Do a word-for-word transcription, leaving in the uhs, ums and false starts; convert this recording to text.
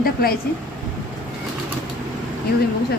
ढकलायची. हे तुम्ही बघू शकता.